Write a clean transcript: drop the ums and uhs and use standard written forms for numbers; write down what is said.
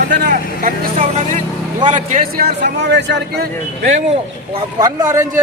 స్పందన కనిపిస్తా ఉన్నది. ఇవాళ కేసీఆర్ సమావేశానికి మేము పనులు అరేంజ్.